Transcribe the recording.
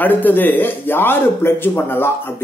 அடுத்தது யாரு பிளட்ஜ் பண்ணலாம்?